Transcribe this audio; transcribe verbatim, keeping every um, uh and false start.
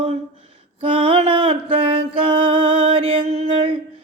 കാണാത്ത കാര്യങ്ങൾ.